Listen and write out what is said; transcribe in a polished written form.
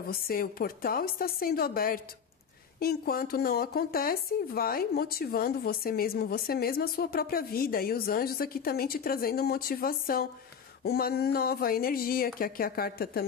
Você, o portal está sendo aberto. Enquanto não acontece, vai motivando você mesmo, você mesma, a sua própria vida. E os anjos aqui também te trazendo motivação, uma nova energia, que aqui a carta também.